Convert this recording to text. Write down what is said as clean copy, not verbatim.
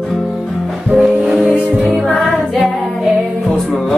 Please be my daddy. Post Malone.